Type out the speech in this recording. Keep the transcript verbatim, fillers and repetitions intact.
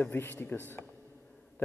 Wichtiges.